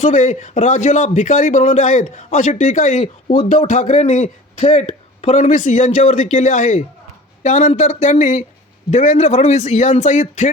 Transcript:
मनसुबे राज्याला भिकारी बनवणारे आहेत, अशी टीकाही उद्धव ठाकरेंनी थेट फडणवीस यांच्यावरती केली आहे. त्यानंतर त्यांनी देवेंद्र फडणवीस यांचाही थेट.